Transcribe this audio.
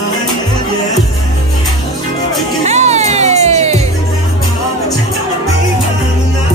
Hey!